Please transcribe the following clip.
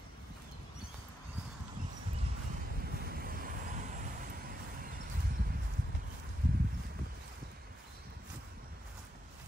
(no speech)